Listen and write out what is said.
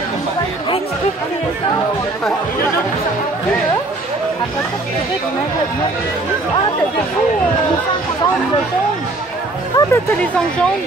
Hey, tu peux Ah, t'as des beaux ongles jaunes. Ah, ben t'as les ongles jaunes.